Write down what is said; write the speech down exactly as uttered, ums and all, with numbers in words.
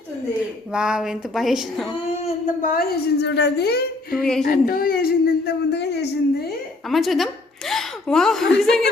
Wow, ఎంత బాగా చేసినావు. ఎంత బాగా చేసింది చూడది. టూ చేసింది. టూ చేసింది, ఇంత ముందుగా చేసింది. అమ్మ చూద్దాం. వావ్, నిజంగా.